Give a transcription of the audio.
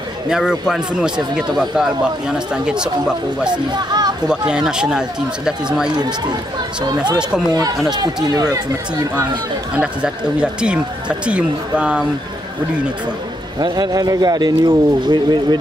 Me I work on for no self get over call back, you understand, get something back overseas, go back to the national team. So that is my aim still. So I first come out and just put in the work for my team, and that is with a team we're doing it for. And regarding you with